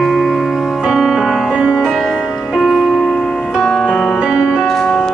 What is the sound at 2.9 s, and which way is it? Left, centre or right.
Music, centre.